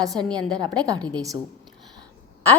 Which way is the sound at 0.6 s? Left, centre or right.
Centre.